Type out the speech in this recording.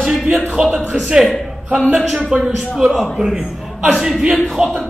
As jy weet God het gesê, gaan niks jou van jou spoor afbring nie. As jy weet God het